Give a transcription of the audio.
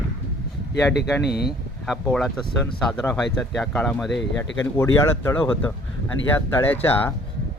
या ठिकाणी हा पोळाचा सण साजरा व्हायचा त्या काळामध्ये. या ठिकाणी ओडियाळं तळं होतं आणि ह्या तळ्याच्या.